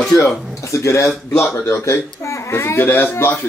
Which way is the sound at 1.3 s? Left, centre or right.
Centre.